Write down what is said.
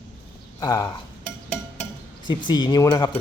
14 นิ้วนะครับตัว